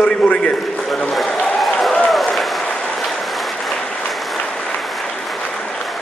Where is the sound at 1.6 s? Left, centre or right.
Centre.